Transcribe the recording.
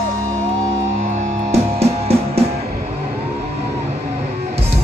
(no speech)